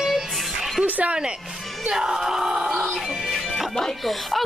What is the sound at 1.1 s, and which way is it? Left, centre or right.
Speech, right.